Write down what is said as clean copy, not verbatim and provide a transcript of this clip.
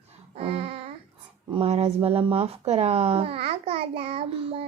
महाराज, मला माफ करा.